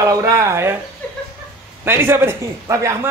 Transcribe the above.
Laura ya. Nah ini siapa nih? Raffi Ahmad.